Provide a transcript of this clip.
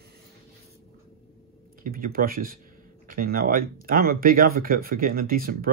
Keep your brushes clean. Now, I am a big advocate for getting a decent brush.